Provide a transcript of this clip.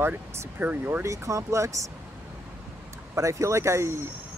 superiority complex, but I feel like I